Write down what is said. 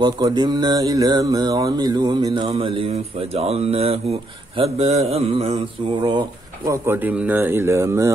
وقدمنا إلى ما عملوا من عمل فجعلناه هباء منثورا. وقدمنا إلى ما.